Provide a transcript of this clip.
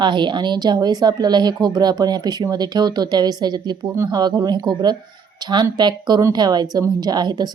आहे. आणि ज्यावेळेस आपल्याला हे खोबरं आपण या पिशवीमध्ये ठेवतो त्यावेळेस त्याच्यातली पूर्ण हवा घालून हे खोबरं छान पॅक करून ठेवायचं, म्हणजे आहे तसं.